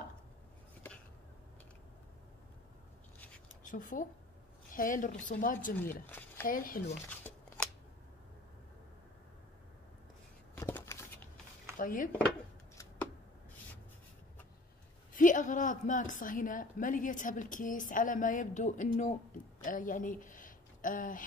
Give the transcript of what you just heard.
شوفوا حيل الرسومات جميلة، حيل حلوة. طيب في أغراض ناقصة هنا ما لقيتها بالكيس، على ما يبدو إنه يعني.